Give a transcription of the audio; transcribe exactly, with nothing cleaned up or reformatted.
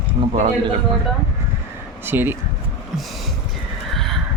അങ്ങ് പുറകിൽ കിടപ്പുണ്ട്. ശരി.